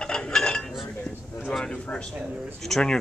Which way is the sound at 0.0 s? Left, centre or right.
Centre.